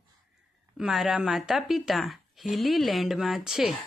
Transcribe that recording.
મારા માતા પિતા હિલીલેન્ડમાં છે.